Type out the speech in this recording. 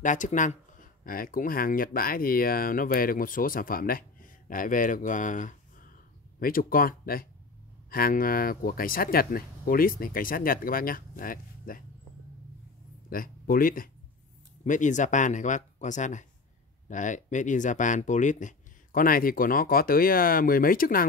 Đa chức năng. Đấy, cũng hàng Nhật bãi thì nó về được một số sản phẩm đây. Đấy, về được mấy chục con đây. Hàng của cảnh sát Nhật này, Police này, cảnh sát Nhật các bác nhá. Đấy, đây. Đây, Police này. Made in Japan này các bác quan sát này. Đấy, Made in Japan Police này. Con này thì của nó có tới mười mấy chức năng.